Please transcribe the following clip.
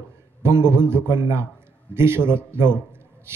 বঙ্গবন্ধু কন্যা দেশরত্ন।